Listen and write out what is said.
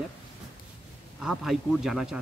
आप high court जाना चाहते।